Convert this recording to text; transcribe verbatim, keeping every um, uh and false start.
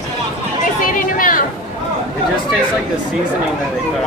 Let me see it in your mouth. It just tastes like the seasoning that they put